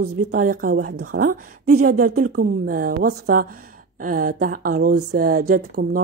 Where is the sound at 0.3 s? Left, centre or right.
Right.